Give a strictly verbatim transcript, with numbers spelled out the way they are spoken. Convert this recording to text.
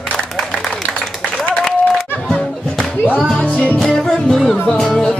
Watching every move on.